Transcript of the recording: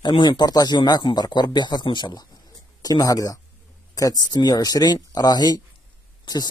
المهم بارطاجيو معاكم برك وربي يحفظكم ان شاء الله. كيما هكذا كانت 620 راهي.